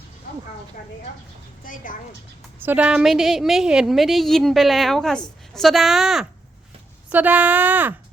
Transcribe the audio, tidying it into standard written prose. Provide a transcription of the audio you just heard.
เอาเข้ากันเลยเอาใจดัง โซดาไม่ได้ไม่เห็นไม่ได้ยินไปแล้วค่ะ โซดา โซดา